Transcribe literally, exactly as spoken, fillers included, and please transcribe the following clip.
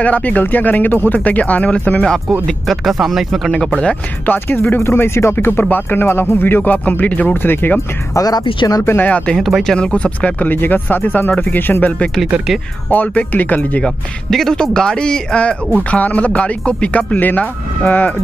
अगर आप ये गलतियां करेंगे तो हो सकता है कि आने वाले समय में आपको दिक्कत का सामना इसमें करने का पड़ जाए। तो आज की इस वीडियो के थ्रू मैं इसी टॉपिक के ऊपर बात करने वाला हूं। वीडियो को आप कंप्लीट जरूर से देखिएगा। अगर आप इस चैनल पर नए आते हैं तो भाई चैनल को सब्सक्राइब कर लीजिएगा, साथ ही साथ नोटिफिकेशन बेल पे क्लिक करके ऑल पे क्लिक कर लीजिएगा। देखिए दोस्तों, गाड़ी उठाना मतलब गाड़ी को पिकअप लेना।